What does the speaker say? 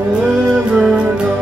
Delivered.